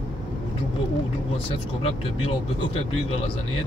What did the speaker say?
U Drugom svjetskom ratu je bila u Beogradu, igrala za Nedu.